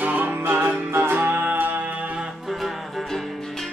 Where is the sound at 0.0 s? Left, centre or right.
Right.